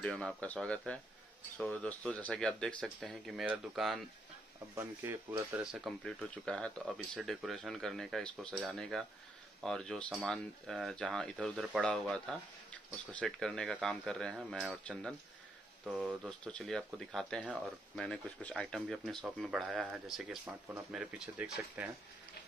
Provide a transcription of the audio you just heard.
Video में आपका स्वागत है। सो दोस्तों, जैसा कि आप देख सकते हैं कि मेरा दुकान अब बन के पूरा तरह से कंप्लीट हो चुका है। तो अब इसे डेकोरेशन करने का, इसको सजाने का और जो सामान जहां इधर उधर पड़ा हुआ था उसको सेट करने का काम कर रहे हैं मैं और चंदन। तो दोस्तों चलिए आपको दिखाते हैं। और मैंने कुछ कुछ आइटम भी अपने शॉप में बढ़ाया है, जैसे कि स्मार्टफोन आप मेरे पीछे देख सकते हैं।